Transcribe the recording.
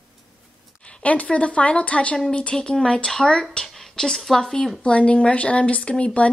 And for the final touch, I'm going to be taking my Tarte just fluffy blending brush, and I'm just going to be blending.